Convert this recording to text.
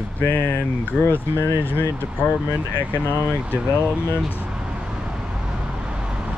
Bend Growth Management Department, Economic Development.